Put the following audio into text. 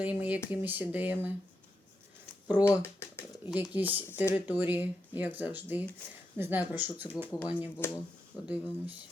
Своїми якимись ідеями про якісь території, як завжди. Не знаю, про що це блокування було. Подивимось.